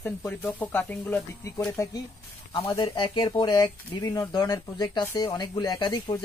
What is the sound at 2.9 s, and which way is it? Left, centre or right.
Speech, left.